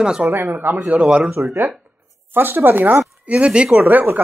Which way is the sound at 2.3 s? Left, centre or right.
Right.